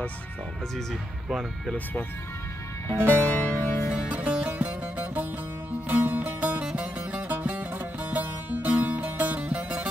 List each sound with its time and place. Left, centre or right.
2.9 s music: left
3.6 s music: left
3.9 s music: right